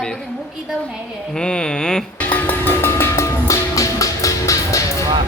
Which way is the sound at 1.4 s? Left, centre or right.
Centre.